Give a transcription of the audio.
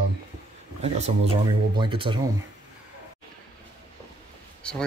I got some of those army wool blankets at home. So I